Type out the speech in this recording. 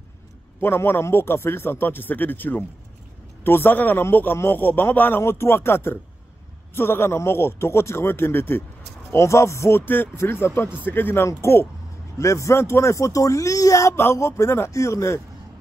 Mpo na mwana mboka Félix Antoine Tshisekedi Tshilombo. Toza kaka na mboka moko, bango baa nango 3 4, biso toza kaka na moko, tokotika yango ekende te. On va voter Félix Antoine Tshisekedi na nko le 20 wana. Il faut tolia bango mpenza na urne.